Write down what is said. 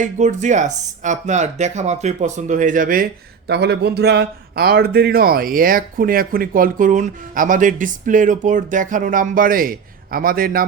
Gorgeous, আপনার দেখা মাত্রই পছন্দ হয়ে যাবে। তাহলে বন্ধুরা, আর দেরি নয়, এক্ষুনি এক্ষুনি কল করুন আমাদের ডিসপ্লের ওপর দেখানো নাম্বারে। আমাদের।